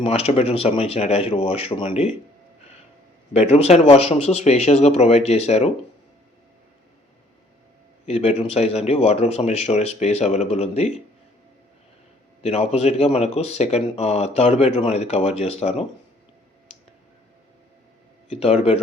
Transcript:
Master bedroom సంబంధించిన attached washroom అండి. Bedrooms and washrooms స్పేషియస్గా provide చేశారు. ఇది బెడ్రూమ్ సైజ్ అండి. వార్డ్రోబ్ సంబంధించిన storage space available ఉంది. దీని ఆపోజిట్గా మనకు థర్డ్ బెడ్రూమ్ అనేది కవర్ చేస్తాను. ఈ థర్డ్ బెడ్రూమ్.